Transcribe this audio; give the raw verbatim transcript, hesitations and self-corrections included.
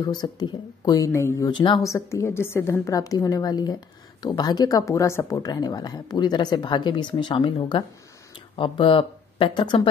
हो सकती है, कोई नई योजना हो सकती है जिससे धन प्राप्ति होने वाली है। तो भाग्य का पूरा सपोर्ट रहने वाला है, पूरी तरह से भाग्य भी इसमें शामिल होगा। अब पैतृक संपत्ति।